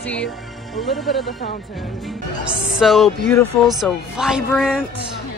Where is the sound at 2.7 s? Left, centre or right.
Centre.